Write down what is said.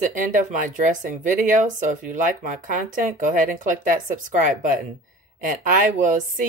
The end of my dressing video. So if you like my content, go ahead and click that subscribe button. And I will see